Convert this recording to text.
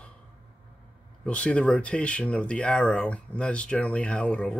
You'll see the rotation of the arrow, and that is generally how it'll